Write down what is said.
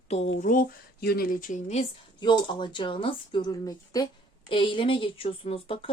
Doğru yöneleceğiniz, yol alacağınız görülmekte. Eyleme geçiyorsunuz. Bakın.